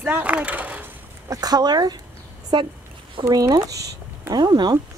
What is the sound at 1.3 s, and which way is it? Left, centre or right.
Speech, right.